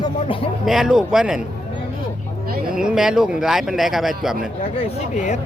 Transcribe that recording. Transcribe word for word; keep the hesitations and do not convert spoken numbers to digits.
แม่ลูกว่านั่น อืมแม่ลูกหลายปันไดครับไอ้จวมนั่น อยากได้สิบเอ็ด